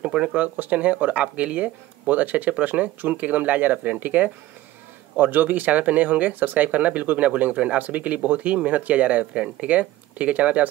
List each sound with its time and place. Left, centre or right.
0.0 s speech: centre